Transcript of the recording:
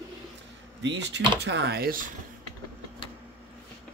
These two ties.